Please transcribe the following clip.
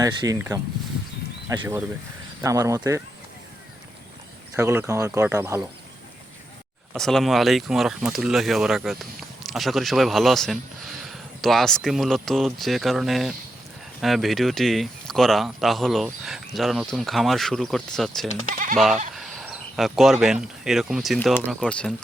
অনায়াসে ইনকাম এসে পড়বে। আমার মতে ছাগলের খামার করাটা ভালো। আসসালামু আলাইকুম রহমতুল্লাহি বারাকাতু। আশা করি সবাই ভালো আছেন। তো আজকে মূলত যে কারণে ভিডিওটি করা তা হলো, যারা নতুন খামার শুরু করতে চাচ্ছেন বা করবেন এরকম চিন্তাভাবনা করছেন।